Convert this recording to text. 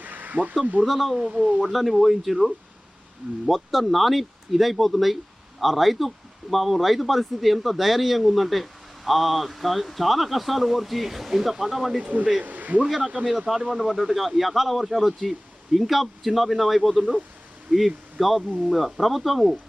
మొత్తం బురదలో వడ్లని పోయించారు, మొత్తం నాని ఇదైపోతున్నాయి. ఆ రైతు పాపం రైతు పరిస్థితి ఎంత దయనీయంగా ఉందంటే చాలా కష్టాలు ఓర్చి ఇంత పంట పండించుకుంటే మూలిగే నక్క మీద తాటి పండు పడ్డట్టుగా ఈ అకాల వర్షాలు వచ్చి ఇంకా చిన్న భిన్నం అయిపోతుండ్రు. ఈ ప్రభుత్వము.